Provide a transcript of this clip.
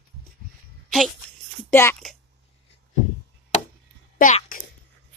Hey, back. Back.